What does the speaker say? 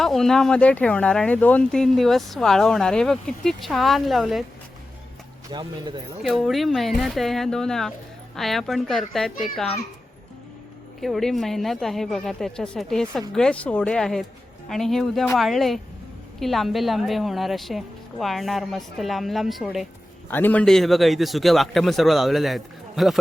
उन्हामध्ये ठेवणार आणि 2-3 दिवस वाळवणार. हे बघ किती छान लावलेत. जाम मेहनत आहे ना. केवढी मेहनत आहे. ह्या दोन आया पण करतायत ते काम. केवढी मेहनत आहे बघा त्याच्यासाठी. हे सगळे सोडे आहेत आणि हे उद्या वाळले की लांबे लांबे होणार, असे वाळणार मस्त लांब लांब सोडे. आणि म्हणजे हे बघा, इथे सुक्या वाकट्या पण सर्व लावलेल्या आहेत. मला.